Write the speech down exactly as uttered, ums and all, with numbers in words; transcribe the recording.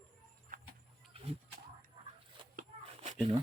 Yun oh.